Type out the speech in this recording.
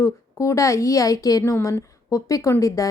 ಕೂಡ ಈ ಆಯ್ಕೆಯನ್ನು ಒಪ್ಪಿಕೊಂಡಿದ್ದಾರೆ.